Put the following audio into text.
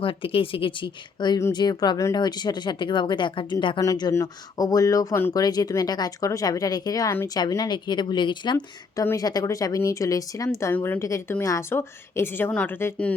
ঘর থেকে এসে গেছি ওই যে প্রবলেমটা হয়েছে সেটা সাত্যকিবাবুকে দেখানোর জন্য। ও বললো ফোন করে যে তুমি একটা কাজ করো, চাবিটা রেখে যাও। আমি চাবি না রেখে যেতে ভুলে গেছিলাম, তো আমি সাথে করে চাবি নিয়ে চলে এসেছিলাম। তো আমি বললাম ঠিক আছে তুমি আসো। এসে যখন অটোতে।